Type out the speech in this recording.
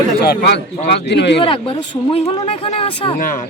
5 দিন হয়ে গেল। একবারও সময় হলো না এখানে আসা। না।